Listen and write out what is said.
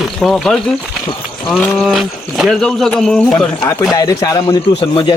ભર ઘેર જવું છે કે હું શું કરું? આપણે ડાયરેક્ટ સારા મને ટ્યુશનમાં.